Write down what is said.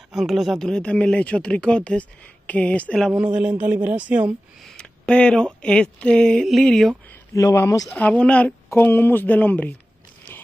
Aunque los anteriores también le he hecho tricotes, que es el abono de lenta liberación, pero este lirio lo vamos a abonar con humus de lombriz.